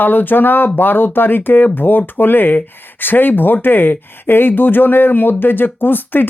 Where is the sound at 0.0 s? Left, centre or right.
Left.